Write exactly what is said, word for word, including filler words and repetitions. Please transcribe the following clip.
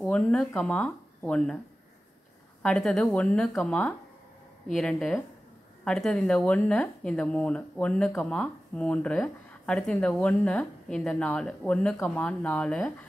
ஒன்று கமா ஒன்று, அடுத்தது ஒன்று கமா இரண்டு, அடுத்தது இந்த ஒன்று, இந்த மூணு, ஒன்று கமா மூன்று, அடுத்து இந்த ஒன்று, இந்த நாலு, ஒன்று கமா நாலு.